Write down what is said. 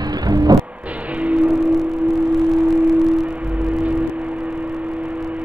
(no speech)